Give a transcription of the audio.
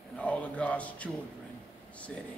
And all of God's children said